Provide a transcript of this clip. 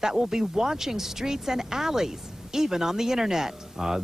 That will be watching streets and alleys, even on the internet.